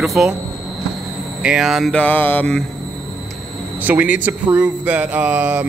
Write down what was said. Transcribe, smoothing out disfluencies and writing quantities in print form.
Beautiful. And so we need to prove that